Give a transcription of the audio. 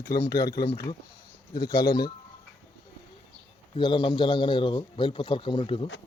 Kilometre 2 kilometre ಇದು colony. ಇದೆಲ್ಲ ನಮ್ಮ ಜನಾಂಗನೇ ಇರೋದು, ಬೈಲ್ಪತ್ತಾರ್ ಕಮ್ಯುನಿಟಿದು.